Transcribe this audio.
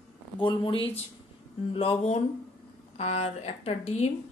গোলমরিচ, লবণ আর একটা ডিম।